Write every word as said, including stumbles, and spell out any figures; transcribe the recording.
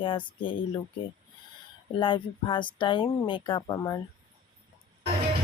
আজকে এই লুকে। লাইফে first time makeup আমার।